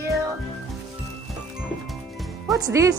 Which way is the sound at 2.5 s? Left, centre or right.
Centre.